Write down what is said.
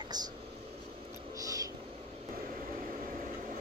Shh.